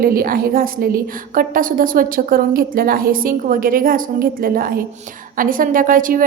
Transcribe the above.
आहे घासलेली. कट्टासुद्धा स्वच्छ करून घेतलेला आहे, सिंक वगैरे घासून घेतलेलं आहे आणि संध्याकाळची वेळ.